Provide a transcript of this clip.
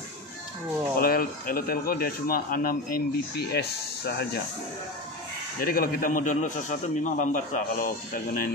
Wow. Kalau Hello Telco dia cuma 6 Mbps sahaja. Jadi kalau kita mau download sesuatu memang lambat lah kalau kita guna ini.